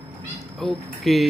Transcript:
Oke.